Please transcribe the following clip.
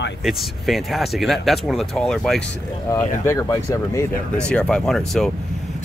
It's fantastic, and that's one of the taller bikes and bigger bikes ever made, the CR500. So.